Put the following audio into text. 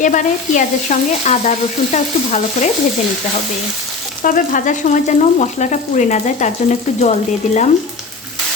এবারে পেঁয়াজের সঙ্গে আদা রসুনটা একটু ভালো করে ভেজে নিতে হবে। তবে ভাজার সময় যেন মশলাটা পুড়ে না যায় তার জন্য একটু জল দিয়ে দিলাম।